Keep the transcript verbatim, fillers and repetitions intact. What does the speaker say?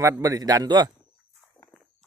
วัดบ่ได้ดันตัว